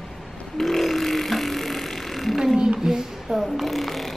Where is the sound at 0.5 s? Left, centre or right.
Centre.